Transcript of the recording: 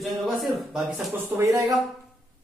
Change होगा सिर्फ, बाकी सब कुछ तो वही रहेगा।